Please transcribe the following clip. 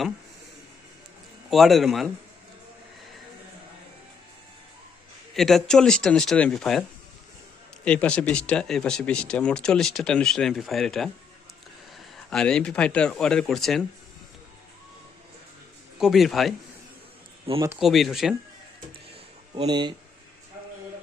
অর্ডারের মাল। এটা 40 ট্রানজিস্টার এমপ্লিফায়ার, এই পাশে 20টা, এই পাশে 20টা, মোট 40টা ট্রানজিস্টার এমপ্লিফায়ার এটা। আর এমপ্লিফায়ারটা অর্ডার করছেন কবির ভাই, মোহাম্মদ কবির হোসেন। উনি।